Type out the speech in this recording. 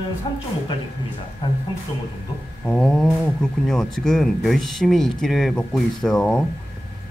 3.5까지 큽니다. 한 3.5 정도? 그렇군요. 지금 열심히 이끼를 먹고 있어요.